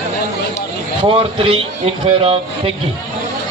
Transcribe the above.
4-3 in favour of Teggi.